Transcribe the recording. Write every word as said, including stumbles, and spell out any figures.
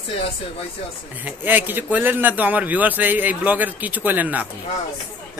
আছে, আছে, বাইসে আছে। এ কিছু কইলেন না তো আমার ভিউয়ার্স, এই এই ব্লগের কিছু কইলেন না আপনি। হ্যাঁ।